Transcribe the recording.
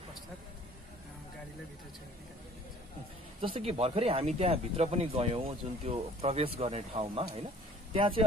पश्चात गाडीलाई भित्र छिराउने काम गरिन्छ। जस्तो कि भर्खरै हामी त्यहाँ भित्र पनि गयौँ, जुन त्यो प्रवेश गर्ने ठाउँमा होइन, त्यहाँ चाहिँ।